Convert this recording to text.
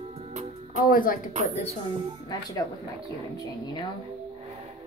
I always like to put this one, match it up with my Cuban chain, you know?